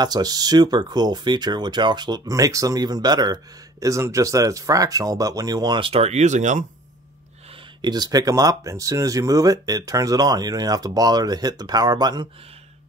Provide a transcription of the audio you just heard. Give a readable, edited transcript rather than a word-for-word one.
That's a super cool feature, which actually makes them even better. Isn't just that it's fractional, but when you want to start using them, you just pick them up, and as soon as you move it, it turns it on. You don't even have to bother to hit the power button.